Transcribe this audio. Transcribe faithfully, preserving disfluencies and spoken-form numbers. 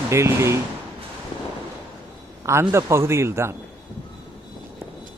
டெல்லி அந்த பகுதியில்தான்.